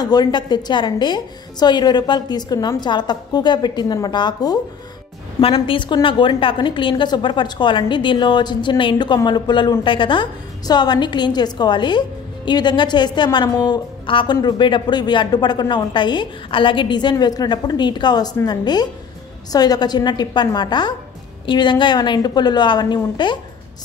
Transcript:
గోరింటాకు తెచ్చారండి. సో 20 రూపాయలకు తీసుకున్నాం. చాలా తక్కువగా పెట్టిందనమాట ఆకు. మనం తీసుకున్న గోరింటాకుని క్లీన్గా శుభ్రపరచుకోవాలండి. దీనిలో చిన్న చిన్న ఎండు కొమ్మలు, పుల్లలు ఉంటాయి కదా, సో అవన్నీ క్లీన్ చేసుకోవాలి. ఈ విధంగా చేస్తే మనము ఆకును రుబ్బేటప్పుడు ఇవి అడ్డుపడకుండా ఉంటాయి. అలాగే డిజైన్ వేసుకునేటప్పుడు నీట్గా వస్తుందండి. సో ఇది ఒక చిన్న టిప్ అనమాట. ఈ విధంగా ఏమైనా ఎండు పుల్లలు అవన్నీ ఉంటే.